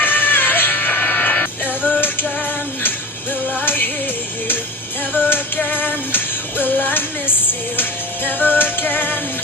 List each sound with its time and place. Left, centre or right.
0.0 s music: left
3.6 s music: left
5.1 s music: left